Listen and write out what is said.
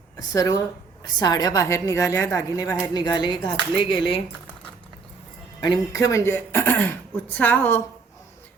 सर्व साड्या बाहेर निघाल्या, दागिने बाहेर निघाले, घातले गेले आणि मुख्य म्हणजे उत्साह.